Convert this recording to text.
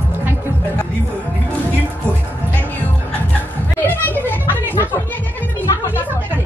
Thank you. Gift. Thank you.